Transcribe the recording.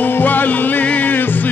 هو اللي.